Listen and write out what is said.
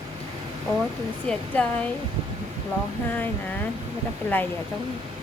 โอ้ยคุณเสียใจ ร้องไห้นะ ไม่ต้องเป็นไรเดี๋ยวต้อง